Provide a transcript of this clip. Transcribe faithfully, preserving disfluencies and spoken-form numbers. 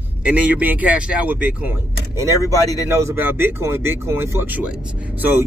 And then you're being cashed out with Bitcoin. And everybody that knows about Bitcoin, Bitcoin fluctuates. So